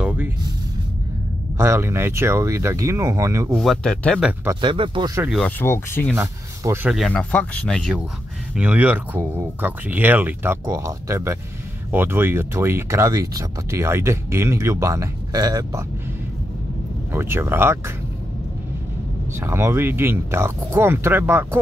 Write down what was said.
Ovi. Ali neće ovi da ginu, oni uvate tebe, pa tebe pošalju, a svog sina pošalje na faks neđe u New Yorku, kako se jeli tako, a tebe odvoji od tvojih kravica, pa ti ajde, gini ljubane. E pa, hoće vrag. Samo vi ginj, tako, kom treba, ko